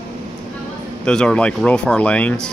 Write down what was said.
Those are like real far lanes.